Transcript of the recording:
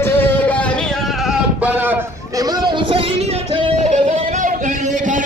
Ganiya Abbana Imam Husaini ya ce da Zainab.